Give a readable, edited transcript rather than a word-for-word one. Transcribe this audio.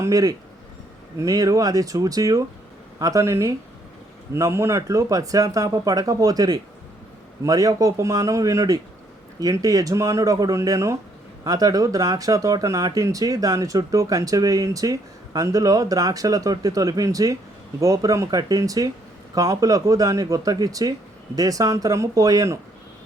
నమ్మిరి. మీరు అది చూచియు అతనిని నమ్మునట్లు పశ్చాత్తాపపడకపోతిరి. మరి ఒక ఉపమానము వినుడి. ఇంటి యజమానుడొకడుండెను. అతడు ద్రాక్ష తోట నాటించి దాని చుట్టూ కంచె వేయించి అందులో ద్రాక్షల తొట్టి తొలిపించి గోపురము కట్టించి కాపులకు దాని గుత్తకిచ్చి దేశాంతరము పోయెను.